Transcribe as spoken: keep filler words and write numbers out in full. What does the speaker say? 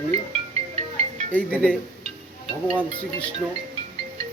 এই দিনে ভগবান শ্রীকৃষ্ণ।